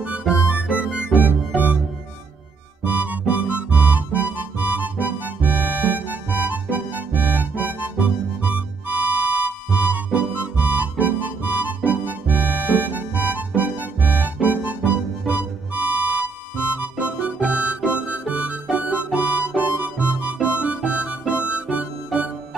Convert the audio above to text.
(no speech)